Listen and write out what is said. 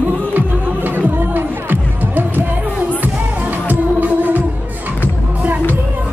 Eu quero um certo pra minha.